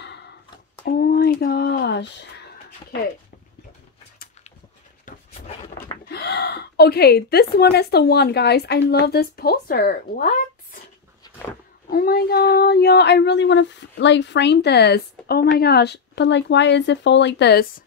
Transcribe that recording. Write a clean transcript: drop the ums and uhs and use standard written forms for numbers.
Oh my gosh. Okay. Okay, this one is the one, guys. I love this poster. What? Oh my god, yo, I really want to like frame this. Oh my gosh. But like, why is it full like this?